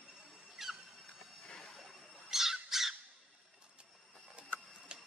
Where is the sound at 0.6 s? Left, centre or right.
Centre.